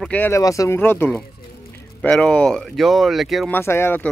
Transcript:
Porque ella le va a hacer un rótulo. Pero yo le quiero más allá.